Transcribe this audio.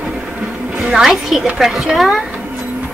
Nice, keep the pressure.